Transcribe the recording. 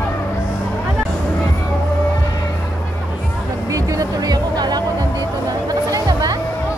Nag-video na tuloy ako. Kala ko nandito na. Nakasakay na ba?